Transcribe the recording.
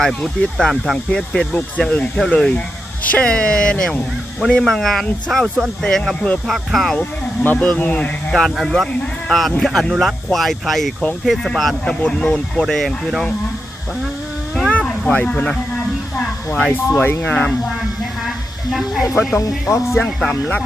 ผู้ติดตามทางเพจเฟซบุ๊กเสียงอึ่งเที่ยวเลยแชนแนล วันนี้มางานชาวสวนแตงอำเภอผาขาว มาเบิ่งการอนุรักษ์ควายไทยของเทศบาลตำบลโนนโพแดงพี่น้อง ป๊าด ควายเพิ่นนะ ควายสวยงาม ข้อยต้องออกเสียงตามหลัก